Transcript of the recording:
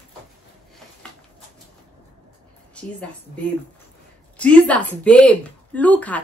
Jesus, babe. Jesus, babe. Look at